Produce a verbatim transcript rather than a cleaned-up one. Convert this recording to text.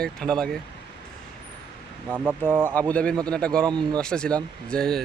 ঠান্ডা লাগে। আমরা তো আবুধাবির মতন একটা গরম রাষ্ট্রে ছিলাম যে।